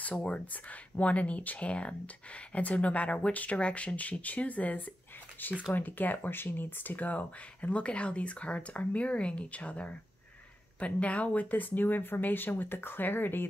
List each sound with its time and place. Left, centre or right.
0.0 s speech: left